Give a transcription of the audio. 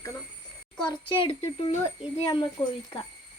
കുറച്ചേ എടുത്തിട്ടുള്ളൂ. ഇത് നമുക്ക് ഒഴിക്കാം.